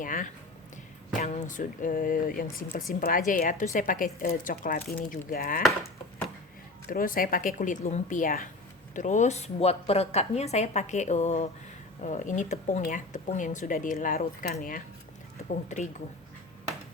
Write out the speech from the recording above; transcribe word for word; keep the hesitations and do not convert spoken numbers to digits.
Ya, yang uh, yang simple-simple aja ya. Terus saya pakai uh, coklat ini juga. Terus saya pakai kulit lumpia. Terus buat perekatnya saya pakai uh, uh, ini tepung ya, tepung yang sudah dilarutkan ya, tepung terigu.